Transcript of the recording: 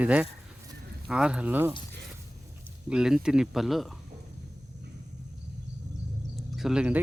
ಇದೆ. 6 ಹಲ್ಲು, ಲೆಂತ್ ನಿಪ್ಪಲ್ಲು, ಸುಳ್ಳಿಗಿಂದ.